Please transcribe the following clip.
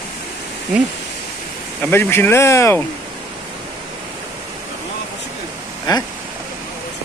Em jî bikişînin lew. He?